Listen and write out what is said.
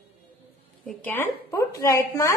You can put right mark.